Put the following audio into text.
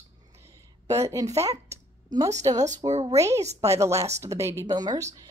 But in fact, most of us were raised by the last of the baby boomers.